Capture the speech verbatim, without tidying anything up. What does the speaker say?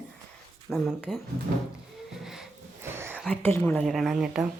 നമുക്ക് വറ്റൽ മുളകിടണം കേട്ടോ.